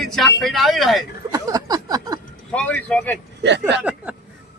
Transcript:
શાક ખાઈને આવી રહે. સોગરી સોગરી.